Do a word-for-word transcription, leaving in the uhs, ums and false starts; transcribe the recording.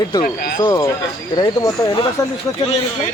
రైతు. సో ఈ రైతు మొత్తం ఎన్ని బస్తాలు తీసుకొచ్చారు మీరు ఇట్లా?